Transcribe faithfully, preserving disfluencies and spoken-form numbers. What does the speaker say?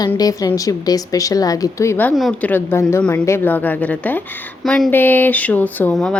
Sunday friendship day special ಆಗಿತ್ತು. ಇವಾಗ ನೋಡ್ತಿರೋದು ಬಂದು ಮಂಡೇ ವ್ಲಾಗ್ ಆಗಿರುತ್ತೆ. ಮಂಡೇ ಶೋ ಸೋಮವಾರ.